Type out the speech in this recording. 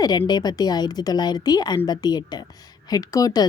2/10/1958. Head quarters.